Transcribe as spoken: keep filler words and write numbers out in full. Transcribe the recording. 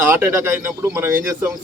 Heart attack అయినప్పుడు మనం ఏం చేస్తాం?